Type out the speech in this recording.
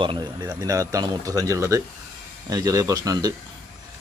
പറഞ്ഞത്. അതിന്റെ അകത്താണ് മൂത്രസഞ്ചി ഉള്ളത്. അതിന് ചെറിയ പ്രശ്നമുണ്ട്.